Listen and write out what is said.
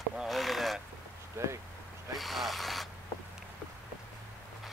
Wow, look at that. Steak. Steak knife.